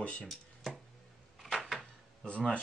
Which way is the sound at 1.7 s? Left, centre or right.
Left.